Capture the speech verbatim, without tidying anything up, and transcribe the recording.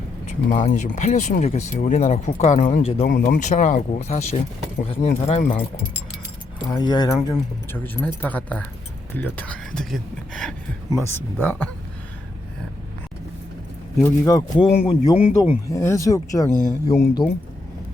좀 많이 좀 팔렸으면 좋겠어요. 우리나라 국가는 이제 너무 넘쳐나고 사실 뭐 가진 사람이 많고. 아, 이 아이랑 좀 저기 좀 했다 갔다 들렸다 가야 되겠네. 고맙습니다. 예. 여기가 고흥군 용동 해수욕장이에요. 용동.